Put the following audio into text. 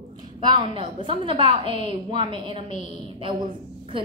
But I don't know. But something about a woman and a man that was